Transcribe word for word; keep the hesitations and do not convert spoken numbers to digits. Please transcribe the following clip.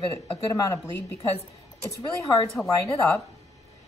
It a good amount of bleed because it's really hard to line it up.